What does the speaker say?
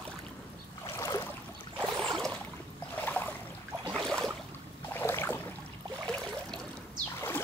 (no speech)